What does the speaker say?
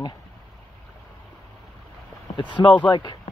It smells like